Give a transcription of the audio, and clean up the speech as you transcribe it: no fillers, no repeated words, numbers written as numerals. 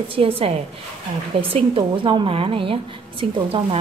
Chia sẻ cái sinh tố rau má này nhé. Sinh tố rau má.